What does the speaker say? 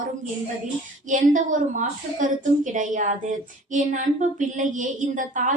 என்பதில் எந்த ஒரு மாற்று கருத்தும் கிடையாது. என் அன்பு பிள்ளையே, இந்த தாய்.